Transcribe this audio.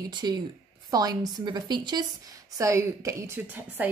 You to find some river features, so get you to say